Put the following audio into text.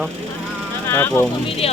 ครับผม พี่เดียว